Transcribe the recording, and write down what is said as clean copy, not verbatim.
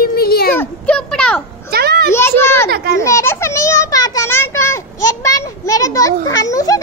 Million. चुप रहो। चलो ये जो मेरे से नहीं हो पाता ना, तो एक बार मेरे दोस्त भानु से।